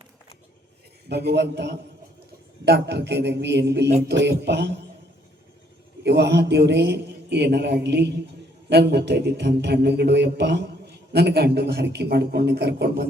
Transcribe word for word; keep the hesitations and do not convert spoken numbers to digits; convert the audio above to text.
ಭಗವಂತ, doctor ಕೈದಾಗ B ಏನು bill ಅಂತೋ ಯಪ್ಪ. ಯವ್ವ ದೇವ್ರೇ, ಏನಾರ ಆಗಲಿ, ನನ್ನ ಮುತ್ತೈದಿ ತನ್ನ ತಣ್ಣಗಿಡು ಯಪ್ಪ. ನನ್ನ ಗಂಡಗೆ ಹರಕೆ ಮಾಡ್ಕೊಂಡು ಕರ್ಕೊಂಡು ಬಂದು.